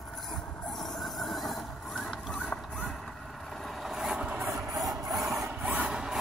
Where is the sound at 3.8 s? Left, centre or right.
Centre.